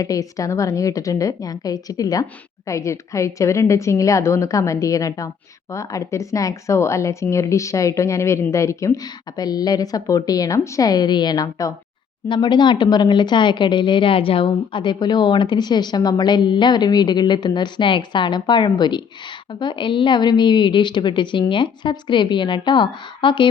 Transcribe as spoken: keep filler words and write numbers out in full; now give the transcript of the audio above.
ടേസ്റ്റാന്ന് പറഞ്ഞ് കേട്ടിട്ടുണ്ട്. ഞാൻ കഴിച്ചിട്ടില്ല. കഴി കഴിച്ചവരുണ്ടെച്ചെങ്കിൽ അതൊന്ന് കമൻറ്റ് ചെയ്യണം കേട്ടോ. അപ്പോൾ അടുത്തൊരു സ്നാക്സോ അല്ലെങ്കിൽ ഒരു ഡിഷായിട്ടോ ഞാൻ വരുന്നതായിരിക്കും. അപ്പോൾ എല്ലാവരും സപ്പോർട്ട് ചെയ്യണം, ഷെയർ ചെയ്യണം കേട്ടോ. നമ്മുടെ നാട്ടുമ്പുറങ്ങളിലെ ചായക്കടയിലെ രാജാവും അതേപോലെ ഓണത്തിന് ശേഷം നമ്മളെല്ലാവരും വീടുകളിലെത്തുന്ന ഒരു സ്നാക്സാണ് പഴംപൊരി. അപ്പോൾ എല്ലാവരും ഈ വീഡിയോ ഇഷ്ടപ്പെട്ടുവെച്ചെങ്കിൽ സബ്സ്ക്രൈബ് ചെയ്യണം കേട്ടോ. ഓക്കെ.